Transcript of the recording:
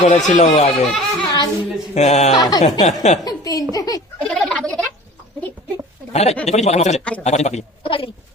করেছিল ও আগে। হ্যাঁ। তিনটে।